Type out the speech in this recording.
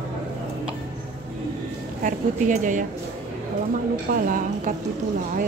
Air putih aja ya. Lama lupa lah angkat itulah air.